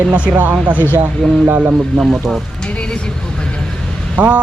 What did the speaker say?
Nasiraan kasi siya yung Lalamove ng motor. May re-receive po ba dyan? Ah,